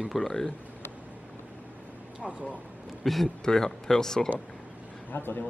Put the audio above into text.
进不来。话说。对啊，他有说啊。他昨天。